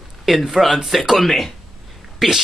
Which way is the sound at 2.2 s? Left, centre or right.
Centre.